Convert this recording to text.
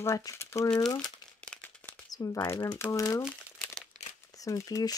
Electric blue, some vibrant blue, some fuchsia.